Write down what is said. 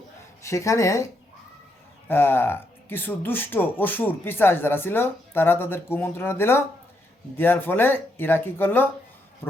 সেখানে কিছু দুষ্ট অসুর পিশাচ যারা ছিল তারা তাদের কুমন্ত্রণা দিল। দেওয়ার ফলে এরা কী করলো?